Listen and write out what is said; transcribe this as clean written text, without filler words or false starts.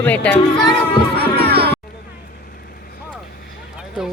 এটা। তো।